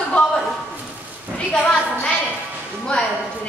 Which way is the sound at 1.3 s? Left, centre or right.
Centre.